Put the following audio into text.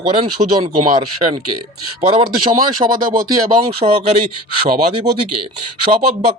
করেন সুজন কুমার সেনকে। পরবর্তী সময় সভাধিপতি এবং সহকারী সভাধিপতিকে শপথ বাক্য।